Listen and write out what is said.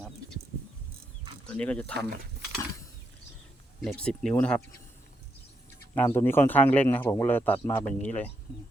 ตัวนี้ก็จะทำ เหน็บ10 นิ้วนะครับ งานตัวนี้ค่อนข้างเร่งนะครับผมก็เลยตัดมาแบบนี้เลย